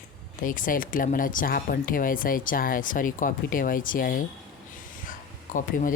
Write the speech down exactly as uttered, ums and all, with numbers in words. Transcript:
तर एक साईडला मला चहा पण ठेवायचा आहे, चहा सॉरी कॉफी ठेवायची आहे. कॉफीमध्ये.